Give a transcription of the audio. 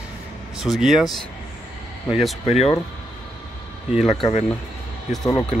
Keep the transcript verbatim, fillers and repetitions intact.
Sus guías, la guía superior y la cadena. Y es todo lo que le